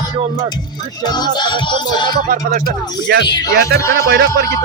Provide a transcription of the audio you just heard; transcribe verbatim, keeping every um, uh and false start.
Bir şey olmaz. Git kendine arkadaşlarla oyna bak arkadaşlar. Yer, yerde bir tane bayrak var, git.